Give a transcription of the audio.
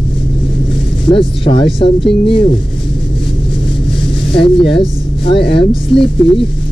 Let's try something new. And yes, I am sleepy.